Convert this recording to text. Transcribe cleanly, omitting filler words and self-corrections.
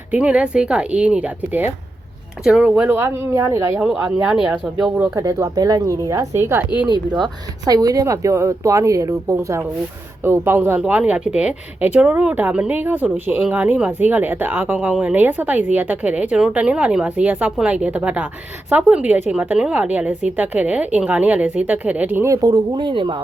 ဒီနေ့လည်းဈေးကအေးနေတာဖြစ်တယ်ကျွန်တော်တို့ဝယ်လိုအားများနေလားရောင်းလိုအားများနေလားဆိုတော့ပြောဖို့တော့ခက်တယ်။သူက balance ညီနေတာဈေးကအေးနေပြီးတော့sideway ထဲမှာပြောသွားနေတယ်လို့ပုံစံကိုဟိုပေါင်စံသွားနေတာဖြစ်တယ်။ကျွန်တော်တို့ဒါမနေ့ကဆိုလို့ရှိရင်အင်္ဂါနေ့မှာဈေးကလည်းအတက်အားကောင်းကောင်းဝင်နေရက်ဆက်တိုက်ဈေးကတက်ခဲ့တယ်။ကျွန်တော်တို့တနင်္လာနေ့မှာဈေးကစဖွင့်လိုက်တယ်တပတ်တာစဖွင့်ပြီးတဲ့အချိန်မှာတနင်္လာနေ့ကလည်းဈေးတက်ခဲ့တယ်။အင်္ဂါနေ့ကလည်းဈေးတက်ခဲ့တယ်။ဒီနေ့ဗုဒ္ဓဟူးနေ့နေမှာ။